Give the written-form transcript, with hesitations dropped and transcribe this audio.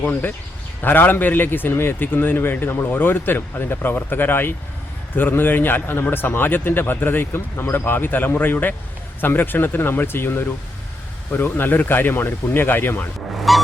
കൊണ്ട് ധാരാളം പേരിലേക്ക് ഈ സിനിമയെ എത്തിക്കുന്നതിന് വേണ്ടി നമ്മൾ ഓരോരുത്തരും അതിന്റെ പ്രവർത്തകരായി തീർന്നു കഴിഞ്ഞാൽ അത് നമ്മുടെ സമാജത്തിന്റെ ഭദ്രതയ്ക്കും നമ്മുടെ ഭാവി തലമുറയുടെ സംരക്ഷണത്തിന് നമ്മൾ ചെയ്യുന്നൊരു നല്ലൊരു കാര്യമാണ്, ഒരു പുണ്യകാര്യമാണ്.